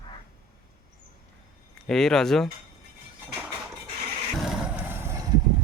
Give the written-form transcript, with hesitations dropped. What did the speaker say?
ఏయ్ రాజు.